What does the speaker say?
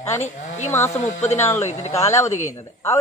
ഞാൻ ഈ മാസം 30-നാണല്ലോ ഇതിന്റെ കാലാവധി കഴിയുന്നത്. ആ.